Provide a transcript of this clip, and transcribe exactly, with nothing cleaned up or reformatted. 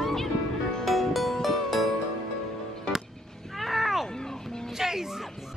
Ow! Jesus!